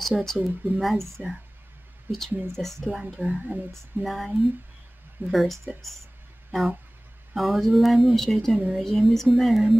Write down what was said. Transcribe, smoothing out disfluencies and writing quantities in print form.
Surah Al-Humazah, which means the slanderer, and it's 9 verses. Now, أعوذ بالله من الشيطان الرجيم. بسم الله.